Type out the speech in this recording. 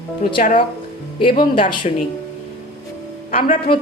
প্রচারক এবং দার্শনিক। আমরা।